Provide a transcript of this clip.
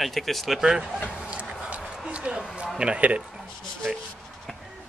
I take this slipper, I'm gonna hit it. Right.